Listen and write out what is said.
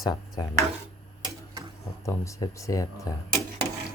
สับจ้ะ ข้าวต้มแซ่บๆ จ้ะ